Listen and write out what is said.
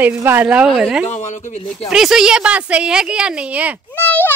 ये भी बात लाओ है। गांव वालों के भी लेके आओ। प्रीसु ये बात सही है कि या नहीं है? नहीं।